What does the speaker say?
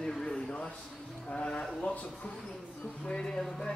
They're really nice. Lots of cookware down the back.